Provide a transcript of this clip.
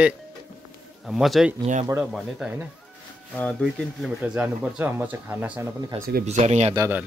म चाहिँ यहाँबाट भने त होइन 2-3 किलोमिटर जानुपर्छ। म चाहिँ खानासाना पनि खाइसकेँ। बिचरा यहाँ दादाहरूले।